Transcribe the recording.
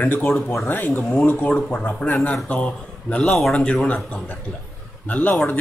2 கோடு போடுறேன், இங்கே 3 கோடு போடுறேன். அப்படின்னா என்ன அர்த்தம்? நல்லா உடஞ்சிரும்னு அர்த்தம். அந்த இடத்துல நல்லா உடஞ்சி.